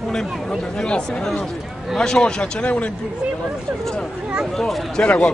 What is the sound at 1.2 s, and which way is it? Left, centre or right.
Speech, centre.